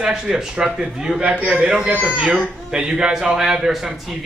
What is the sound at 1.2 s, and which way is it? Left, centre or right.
A man's voice, right.